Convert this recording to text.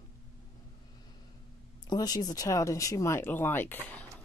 Well, she's a child and she might like.